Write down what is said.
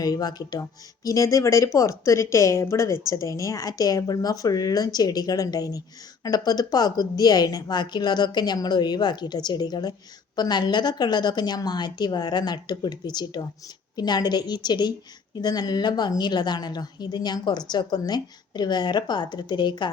ഒഴിവാക്കിട്ടോ. പിന്നെ ഇത് ഇവിടെ ഒരു പുറത്തൊരു ടേബിൾ വെച്ചതേനെ. ആ ടേബിൾമേ ഫുള്ളും ചെടികളുണ്ടായിനി. കണ്ടപ്പോൾ അത് പകുതിയായിണ്. ബാക്കിയുള്ളതൊക്കെ നമ്മൾ ഒഴിവാക്കിട്ടോ ചെടികൾ. അപ്പോൾ നല്ലതൊക്കെ ഉള്ളതൊക്കെ ഞാൻ മാറ്റി വേറെ നട്ട് പിടിപ്പിച്ചിട്ടോ. പിന്നെ ആണ്ടില്ലേ ഈ ചെടി, ഇത് നല്ല ഭംഗിയുള്ളതാണല്ലോ. ഇത് ഞാൻ കുറച്ചൊക്കെ ഒന്ന് ഒരു വേറെ പാത്രത്തിലേക്ക്.